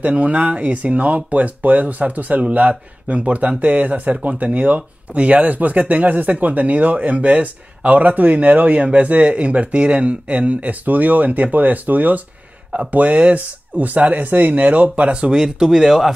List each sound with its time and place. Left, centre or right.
0.0 s speech: right; by 16.2 s centre